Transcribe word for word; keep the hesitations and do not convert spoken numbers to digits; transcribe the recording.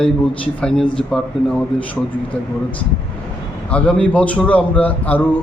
বলছি, finance department আমাদের সহযোগিতা করেছে। আগামী বছরও আমরা আরও।